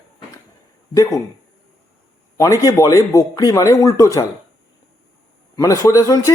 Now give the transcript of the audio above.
দেখুন, অনেকে বলে বক্রি মানে উল্টো চাল, মানে সোজা চলছে।